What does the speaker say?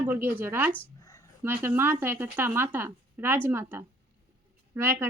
বর্গীয় জ রাজ, ময়কার মা, তয়কার তা মাতা, রাজমাতা। রয়কার।